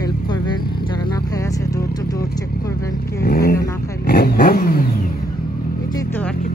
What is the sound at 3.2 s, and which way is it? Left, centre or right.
Speech, left.